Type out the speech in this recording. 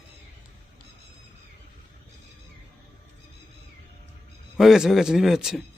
হয়ে গেছে, হয়ে গেছে, নিভে যাচ্ছে।